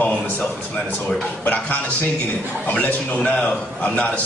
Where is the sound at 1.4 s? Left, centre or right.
Left.